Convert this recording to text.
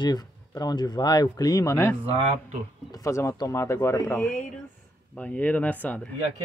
Para onde vai o clima, né? Exato. Vou fazer uma tomada agora para lá. Banheiros. Banheiro, né, Sandra? E aqui.